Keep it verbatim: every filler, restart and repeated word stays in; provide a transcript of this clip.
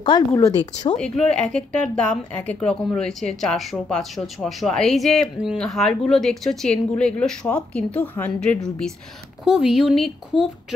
চোকারগুলো দেখছো, এগুলোর এক একটার দাম এক এক রকম রয়েছে, চারশো, পাঁচশো, ছশো। আর এই যে হারগুলো দেখছো, চেনগুলো, এগুলো সব কিন্তু হান্ড্রেড রুপিস। খুব ইউনিক, খুব।